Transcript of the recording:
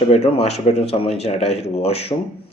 Bedroom, master bedroom సంబంధించిన attached washroom.